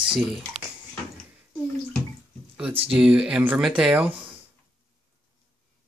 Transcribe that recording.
See. Let's do M for Mateo.